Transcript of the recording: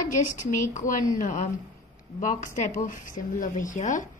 Just make one box type of symbol over here.